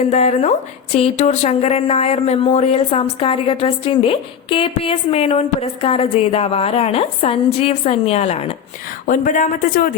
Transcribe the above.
എന്തായിരുന്നു? ചേറ്റൂർ ശങ്കരൻ നായർ മെമ്മോറിയൽ സാംസ്കാരിക ട്രസ്റ്റിന്റെ KPS Menon പുരസ്കാര ജേതാവ് ആരാണ്? സഞ്ജീവ് സന്യാലാണ്. ഒൻപതാമത്തെ ചോദ്യം.